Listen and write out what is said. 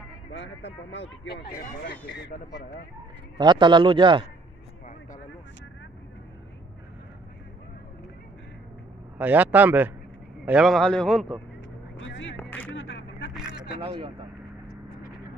Tan pasmado que aquí van a querer parar. Para allá. Ah, está la luz ya. Ahí está la luz. Allá están, ve. Allá van a salir juntos. A este lado, Jonathan.